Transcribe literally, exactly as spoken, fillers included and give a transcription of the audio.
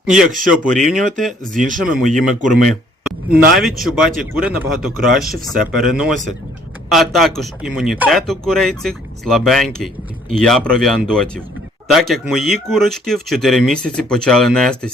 Якщо порівнювати з іншими моїми курми. Навіть чубаті кури набагато краще все переносять. А також імунітет у курей цих слабенький. Я про віандотів. Так як мої курочки в чотири місяці почали нестись.